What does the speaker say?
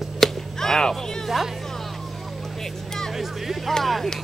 Wow.